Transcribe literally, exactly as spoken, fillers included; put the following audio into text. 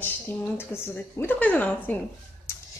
Tem muita coisa, muita coisa não, assim.